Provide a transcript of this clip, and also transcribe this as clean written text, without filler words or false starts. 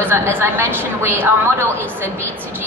As I mentioned, our model is a B2G.